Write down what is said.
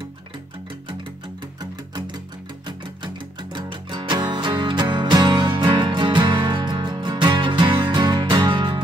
(no speech)